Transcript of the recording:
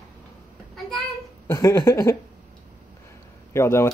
I'm done. You're all done with.